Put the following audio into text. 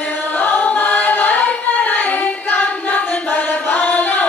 All my life, and I ain't got nothing but a bottle.